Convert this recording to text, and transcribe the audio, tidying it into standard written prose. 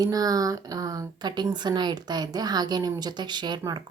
ಕಟಿಂಗ್ಸನ್ನು ಇಡ್ತಾಯಿದ್ದೆ, ಹಾಗೆ ನಿಮ್ಮ ಜೊತೆಗೆ ಶೇರ್ ಮಾಡ್ಕೊಂಡು.